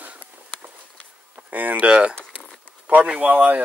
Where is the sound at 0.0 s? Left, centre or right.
Right.